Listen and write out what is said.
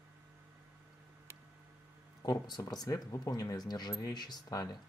Корпус и браслет выполнены из нержавеющей стали.